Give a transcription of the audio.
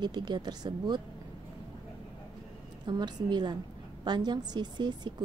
Segitiga tersebut. Nomor 9. Panjang sisi siku.